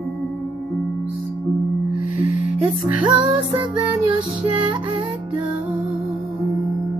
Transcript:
It's closer than your shadow.